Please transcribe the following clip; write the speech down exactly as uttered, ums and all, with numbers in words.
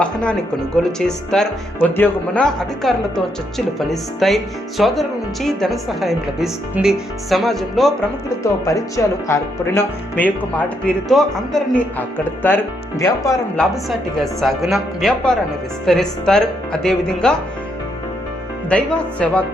వాహనాన్ని కొనుగోలు చేస్తారు. ఉద్యోగమున అధికారులతో చర్చలు ఫలిస్తాయి. సోదరుల నుంచి ధన సహాయం లభిస్తుంది. సమాజంలో ప్రముఖులతో పరిచయాలు ఏర్పడిన మీ యొక్క మాట తీరుతో అందరినీ ఆకడతారు. వ్యాపారం లాభసాటిగా సాగున వ్యాపారాన్ని విస్తరిస్తారు. అదేవిధంగా దైవ సేవా.